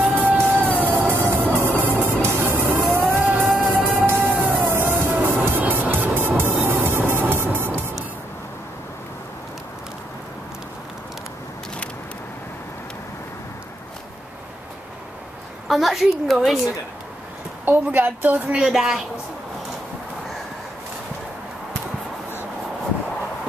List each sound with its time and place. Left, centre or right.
0.4 s music: right
4.0 s music: right
4.3 s music: right
4.7 s music: right
15.7 s a woman's voice: centre
17.6 s speech: right
18.7 s a woman's voice: centre